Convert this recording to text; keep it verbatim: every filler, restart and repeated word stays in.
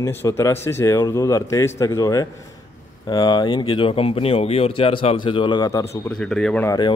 उन्नीस सौ तिरासी से और दो हज़ार तेईस तक जो है इनकी जो है कंपनी होगी और चार साल से जो लगातार सुपर सीडर ये बना रहे हैं।